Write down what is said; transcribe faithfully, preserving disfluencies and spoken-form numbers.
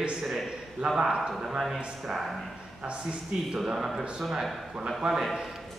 Essere lavato da mani estranee, assistito da una persona con la quale